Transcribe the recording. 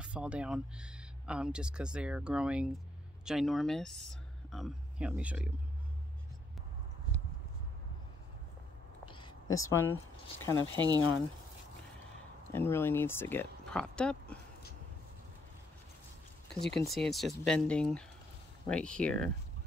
Fall down just because they're growing ginormous. Here, let me show you. This one is kind of hanging on and really needs to get propped up because you can see it's just bending right here.